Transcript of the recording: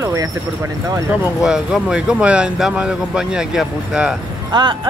Lo voy a hacer por 40 dólares. ¿Cómo dan dama de compañía aquí a puta? Ah,